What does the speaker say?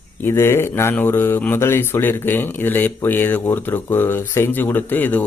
இது நான் ஒரு முதலில் சொல்லியிருக்கேன். இதில் இப்போ இது ஒருத்தருக்கு செஞ்சு கொடுத்து இது.